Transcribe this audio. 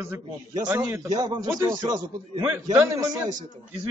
Языком. Я вам же сказал Вот и всё. Сразу, я не Мы в данный момент касаюсь этого. Извините.